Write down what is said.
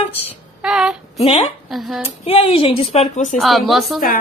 É. Né? Uhum. E aí, gente, espero que vocês tenham gostado.